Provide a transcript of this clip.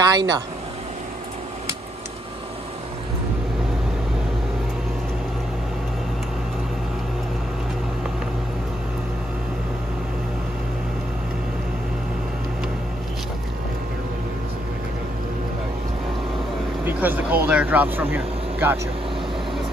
China. Because the cold air drops from here. Gotcha.